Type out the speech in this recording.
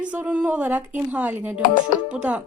Zorunlu olarak im haline dönüşür. Bu da